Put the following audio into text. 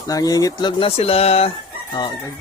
Nangingitlog na sila. Oh,